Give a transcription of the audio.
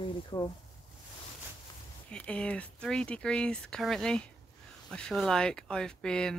Really cool. It is 3 degrees currently. I feel like I've been